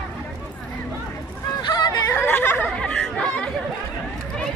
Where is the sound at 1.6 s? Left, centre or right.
Left.